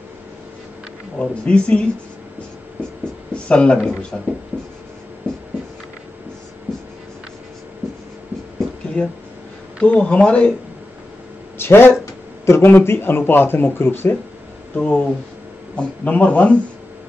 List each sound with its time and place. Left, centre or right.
1.1 s speech: centre
3.4 s speech: centre
9.0 s speech: left
11.5 s a sound: left
12.6 s speech: left
14.8 s speech: left